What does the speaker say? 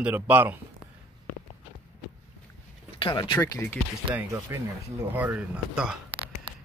Under the bottom. Kind of tricky to get this thing up in there. It's a little harder than I thought.